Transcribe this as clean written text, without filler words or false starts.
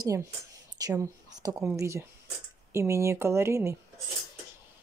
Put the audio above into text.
Чем в таком виде. И менее калорийный.